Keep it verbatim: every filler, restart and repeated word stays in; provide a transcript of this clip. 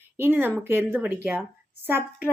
ഇനി നമുക്ക് എന്ത് പഠിക്കാം? സബ്ട്രാ.